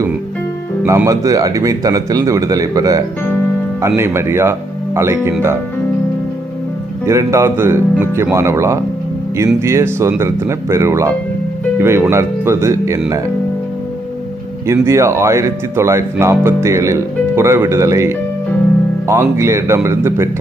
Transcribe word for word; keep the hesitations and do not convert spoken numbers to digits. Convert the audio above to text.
நமது அடிமைத்தனத்திலிருந்து விடுதலை பெற அன்னை மரியா அழைக்கின்றார். இரண்டாவது முக்கியமான விழா இந்திய சுதந்திர தின பெருவிழா. இவை உணர்த்துவது என்ன? இந்தியா ஆயிரத்தி தொள்ளாயிரத்தி நாற்பத்தி ஏழில் புற விடுதலை ஆங்கிலேயரிடமிருந்து பெற்ற.